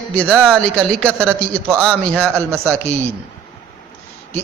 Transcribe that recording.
बिज़ालिका लिकसरती इत्आमिहा अल मसाकीन, कि।